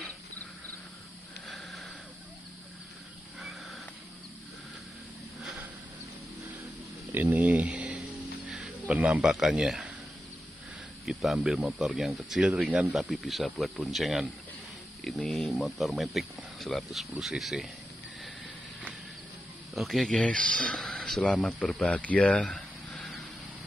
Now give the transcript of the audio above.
Ini penampakannya. Kita ambil motor yang kecil, ringan, tapi bisa buat boncengan. Ini motor Matic 110 cc. Oke guys, selamat berbahagia.